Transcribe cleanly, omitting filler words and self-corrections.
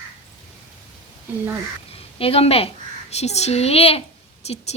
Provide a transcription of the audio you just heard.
ಇಲ್ಲಿ ನೋಡು. ಏಗೊಂಬೆ, ಶಿಚಿ ಚಿಚ್ಚಿ.